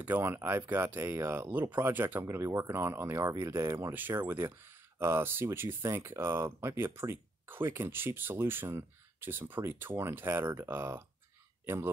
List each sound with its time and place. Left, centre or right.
0.0 s speech: right
3.9 s speech: right